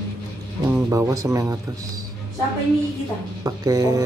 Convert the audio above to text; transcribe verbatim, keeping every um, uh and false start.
Yang bawah sama yang atas. Siapa ini kita? Pakai.